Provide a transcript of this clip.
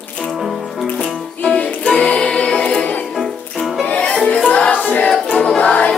И ты, если зашепнула.